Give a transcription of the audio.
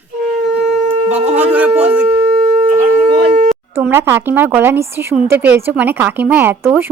বাবা মা ধরে পোজ। তোমরা কাকিমার গলা নিশ্চয়ই শুনতে পেয়েছো, মানে কাকিমা এত।